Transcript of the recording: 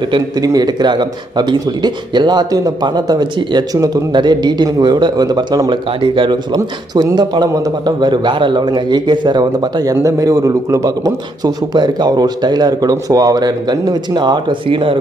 Return திரும்பி எடுக்கிறாங்க அப்படின்னு சொல்லிட்டு எல்லாத்தையும் இந்த பணத்தை வச்சு எச் வினோத் வந்து நிறைய டீட்டெயிலிங்கோட வந்து பார்த்தா நம்மளை காட்டியிருக்காருன்னு சொல்லலாம். ஸோ இந்த படம் வந்து பார்த்தா வேறு வேறு லெவலுங்க. ஏகே சாரை வந்து பார்த்தா எந்த மாதிரி ஒரு லுக்கில் பார்க்கணும். ஸோ சூப்பராக இருக்குது. அவர் ஒரு ஸ்டைலாக இருக்கணும். ஸோ அவரை கன்று வச்சுன்னு ஆடுற சீனாக.